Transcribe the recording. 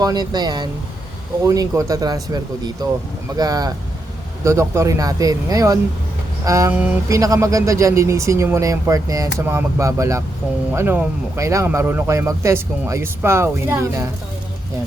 Bonnet na yan, kukunin ko, tatransfer ko dito. Kumbaga, dodoktorin natin. Ngayon, ang pinakamaganda dyan, linisin nyo muna yung part na yan sa mga magbabalak. Kung ano, kailangan marunong kayo mag-test kung ayos pa o hindi na. Yan.